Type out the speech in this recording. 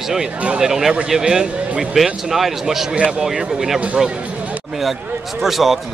Resilient. You know, they don't ever give in. We bent tonight as much as we have all year, but we never broke. I mean, first off,